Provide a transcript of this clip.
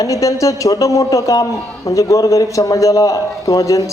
आणि त्यांचं छोटं मोठं काम म्हणजे गोरगरीब समाजाला किंवा ज्यांचं.